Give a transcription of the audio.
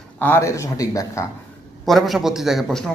আর এর সঠিক ব্যাখ্যা। পরের প্রশ্ন 32 দাগের প্রশ্ন।